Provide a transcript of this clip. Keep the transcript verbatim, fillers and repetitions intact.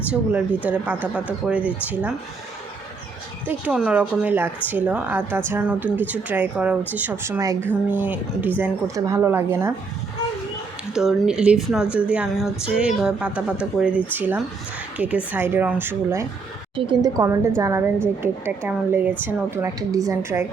ওগুলোর ভিতরে পাতা পাতা করে দিচ্ছিলাম, তো একটু অন্যরকমই লাগছিল। আর তাছাড়া নতুন কিছু ট্রাই করা উচিত, সবসময় একঘেয়েমি ডিজাইন করতে ভালো লাগে না। তো লিফ নজল দিয়ে আমি হচ্ছে এভাবে পাতা পাতা করে দিচ্ছিলাম কেকের সাইডের অংশগুলোয়। কিন্তু কমেন্টে জানাবেন যে কেকটা কেমন লেগেছে, নতুন একটা ডিজাইন ট্রাই।